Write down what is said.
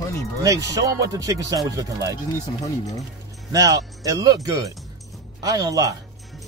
Honey, bro. Nate, show them what the chicken sandwich looking like. I just need some honey, bro. Now, it looked good. I ain't gonna lie.